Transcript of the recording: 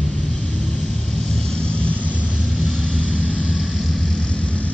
(no speech)